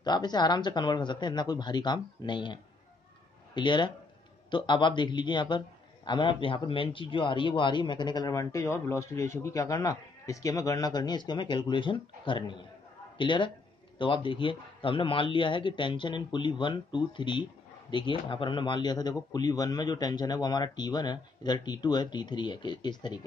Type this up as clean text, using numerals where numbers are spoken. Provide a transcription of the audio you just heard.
तो आप इसे आराम से कन्वर्ट कर सकते हैं, इतना कोई भारी काम नहीं है। क्लियर है? तो अब आप देख लीजिए यहाँ पर हमें यहाँ पर मेन चीज़ जो आ रही है वो आ रही है मैकेनिकल एडवांटेज और वेलोसिटी रेशियो की क्या करना, इसकी हमें गणना करनी है, इसकी हमें कैलकुलेशन करनी है। क्लियर है? तो आप देखिए, तो हमने मान लिया है कि tension in pulley 1 2 3, देखिए यहाँ पर हमने मान लिया था, देखो पुली 1 में जो टेंशन है वो हमारा T1 है, इधर T2 है, T3 है, इस तरीके।